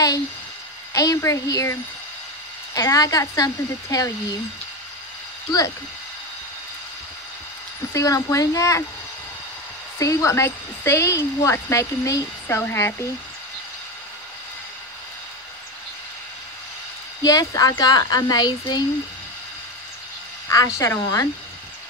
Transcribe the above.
Hey, Amber here, and I got something to tell you. Look, see what I'm pointing at? See what's making me so happy? Yes, I got amazing eyeshadow on.